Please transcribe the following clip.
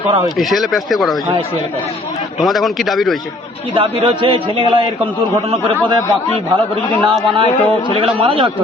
করা হয়েছে। এসিএল প্যাচ থেকে করা হয়েছে। হ্যাঁ, এসিএল প্যাচ। তোমাদের এখন কি দাবি রয়েছে? কি দাবি রয়েছে, ছেলেগুলা এরকম দুর্ঘটনা করে পদে বাকি ভালো করে যদি না বানায় তো ছেলেগুলো মারা যাবে।